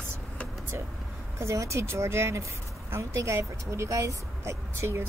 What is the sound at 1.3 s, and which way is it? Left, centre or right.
Speech, right.